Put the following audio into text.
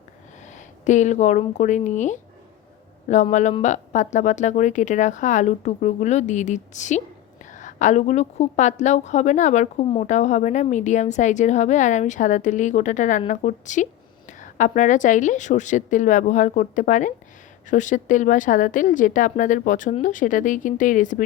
তেল গরম করে নিয়ে লম্বা লম্বা পাতলা পাতলা করে কেটে রাখা আলুর টুকরোগুলো দিয়ে দিচ্ছি। আলুগুলো খুব পাতলাও হবে না, আবার খুব মোটাও হবে না, মিডিয়াম সাইজের হবে। আর আমি সাদা তেলেই গোটাটা রান্না করছি। আপনারা চাইলে সর্ষের তেল ব্যবহার করতে পারেন। সর্ষের তেল বা সাদা তেল যেটা আপনাদের পছন্দ সেটাতেই কিন্তু এই রেসিপি।